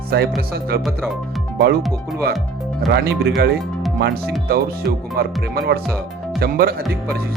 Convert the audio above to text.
साईप्रसाद जळपतराव, बाळू कोकुलवार, राणी बिरगाळे, मानसिंग तौर, शिवकुमार प्रेमलवाडसह 100 अधिक प्रशिक्षण.